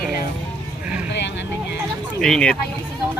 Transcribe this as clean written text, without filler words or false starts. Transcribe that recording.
Siyempre ang ano niya. Init.